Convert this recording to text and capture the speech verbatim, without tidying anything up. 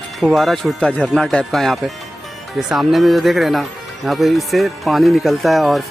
फुवारा छूटता है, झरना टाइप का। यहाँ पे ये सामने में जो देख रहे हैं ना, यहाँ पे इससे पानी निकलता है और।